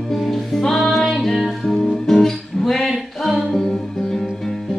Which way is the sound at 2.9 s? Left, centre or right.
Centre.